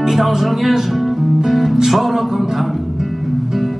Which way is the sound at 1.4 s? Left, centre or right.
Centre.